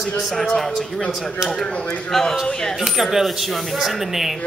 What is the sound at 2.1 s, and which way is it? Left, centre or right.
Speech, centre.